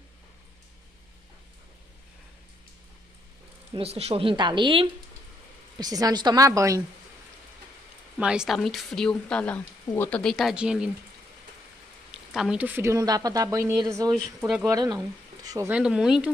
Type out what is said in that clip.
Meus cachorrinhos tá ali, precisando de tomar banho. Mas tá muito frio, tá lá. O outro tá deitadinho ali. Tá muito frio, não dá pra dar banho neles hoje, por agora não. Tá chovendo muito.